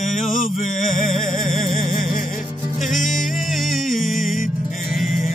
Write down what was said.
Yo vre.